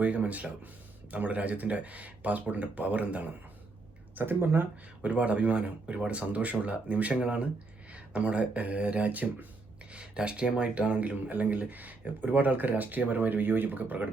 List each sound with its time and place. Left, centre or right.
0.0 s speech: right
4.1 s speech: right
5.0 s speech: right
9.9 s speech: right